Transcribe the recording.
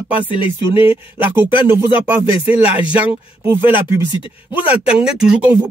Pas sélectionné, la Coca ne vous a pas versé l'argent pour faire la publicité. Vous attendez toujours qu'on vous